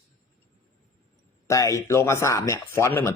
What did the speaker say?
แต่โรงกษาปณ์เนี่ยฟอนต์ไม่เหมือน